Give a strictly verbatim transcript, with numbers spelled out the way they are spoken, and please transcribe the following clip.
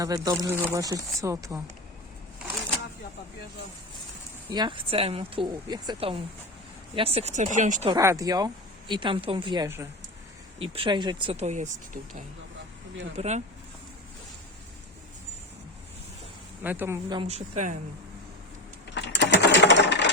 Nawet dobrze zobaczyć, co to. Biografia papieża. Ja chcę tu, ja chcę tą, ja se chcę wziąć to radio i tamtą wieżę. I przejrzeć, co to jest tutaj. Dobra, wybieram. Dobra? No to ja muszę ten.